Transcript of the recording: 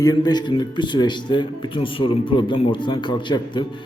25 günlük bir süreçte bütün sorun problem ortadan kalkacaktır.